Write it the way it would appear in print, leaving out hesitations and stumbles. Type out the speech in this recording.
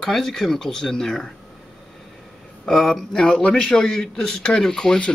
Kinds of chemicals in there. Now let me show you, this is kind of coincidence.